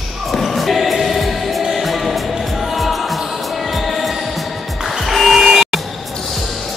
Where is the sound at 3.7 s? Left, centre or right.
Centre.